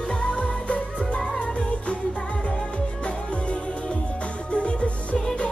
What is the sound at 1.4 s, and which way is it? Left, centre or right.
Music of asia, left.